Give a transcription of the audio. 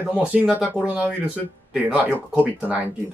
ども、新型コロナウイルスっていうのはよく COVID-19。